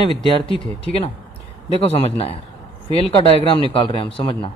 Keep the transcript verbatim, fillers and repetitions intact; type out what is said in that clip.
विद्यार्थी थे, ठीक है ना। देखो समझना यार, फेल का डायग्राम निकाल रहे हैं हम, समझना।